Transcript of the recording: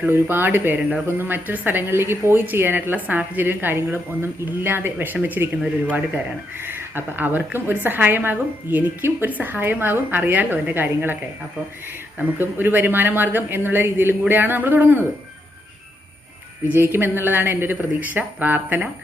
ഒരുപാട് പേരുണ്ട്. അവർക്കൊന്നും മറ്റൊരു സ്ഥലങ്ങളിലേക്ക് പോയി ചെയ്യാനായിട്ടുള്ള സാഹചര്യവും കാര്യങ്ങളും ഒന്നും ഇല്ലാതെ വിഷമിച്ചിരിക്കുന്നവർ ഒരുപാട് പേരാണ്. അപ്പോൾ അവർക്കും ഒരു സഹായമാകും, എനിക്കും ഒരു സഹായമാകും. അറിയാമല്ലോ എന്റെ കാര്യങ്ങളൊക്കെ. അപ്പോൾ നമുക്കും ഒരു വരുമാന മാർഗം എന്നുള്ള രീതിയിലും കൂടെയാണ് നമ്മൾ തുടങ്ങുന്നത്. വിജയിക്കുമെന്നുള്ളതാണ് എന്റെ ഒരു പ്രതീക്ഷ, പ്രാർത്ഥന.